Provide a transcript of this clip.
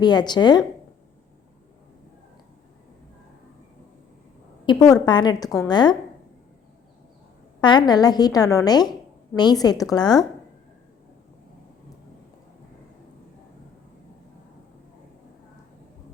திருவியாச்சு. இப்போ ஒரு பேன் எடுத்துக்கோங்க. பேன் நல்லா ஹீட் ஆனோடனே நெய் சேர்த்துக்கலாம்.